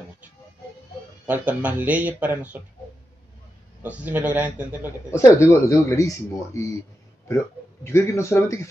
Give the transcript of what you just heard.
Mucho. Faltan más leyes para nosotros. No sé si me logras entender lo que te O sea, lo tengo clarísimo. Pero yo creo que no solamente que